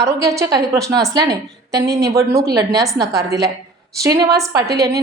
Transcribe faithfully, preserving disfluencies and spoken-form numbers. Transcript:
आरोग्याचे काही प्रश्न असल्याने त्यांनी निवडणूक लढण्यास नकार दिलाय. श्रीनिवास पाटील यांनी.